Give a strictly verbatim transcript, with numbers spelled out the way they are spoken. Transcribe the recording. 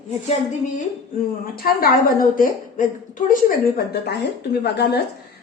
ह्याची अगदी मी छान डाळ बनवते, वेग थोडीशी वेगळी पद्धत आहे, तुम्ही बघालच.